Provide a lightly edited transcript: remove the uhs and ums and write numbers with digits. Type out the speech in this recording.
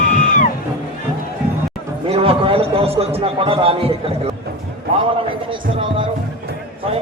మీరు ఒకవేళ తోసుకొచ్చినా కూడా రాని ఇక్కడికి. భావన వెంకటేశ్వరరావు గారు.